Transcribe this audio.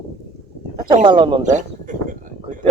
바짝 말랐는데. 그때.